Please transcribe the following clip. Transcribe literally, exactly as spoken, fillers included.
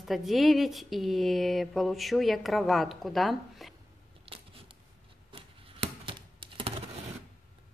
девять, и получу я кроватку, да.